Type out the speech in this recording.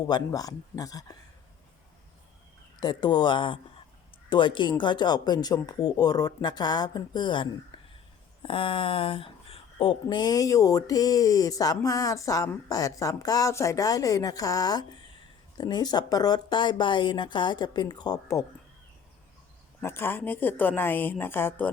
หวานๆนะคะ แต่ตัวจริงเขาจะออกเป็นชมพูโอรสนะคะเพื่อนๆอกนี้อยู่ที่35 38 39ใส่ได้เลยนะคะ ตัวนี้สับปะรดใต้ใบนะคะ จะเป็นคอปก นะคะ นี่คือตัวในนะคะตัว